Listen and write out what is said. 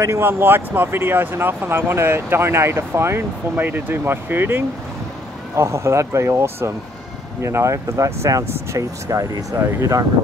Anyone likes my videos enough and they want to donate a phone for me to do my shooting, oh, that'd be awesome, you know, but that sounds cheapskatey, so you don't really